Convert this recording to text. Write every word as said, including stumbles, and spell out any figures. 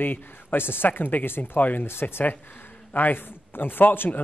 The, well, it's the second biggest employer in the city. I am fortunate.